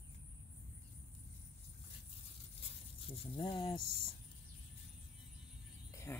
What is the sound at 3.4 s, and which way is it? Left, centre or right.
Speech, centre.